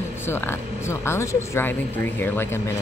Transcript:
So I was just driving through here like a minute.